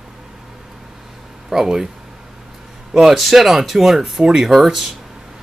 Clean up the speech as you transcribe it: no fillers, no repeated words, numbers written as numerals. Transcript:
Probably. Well, it's set on 240 hertz.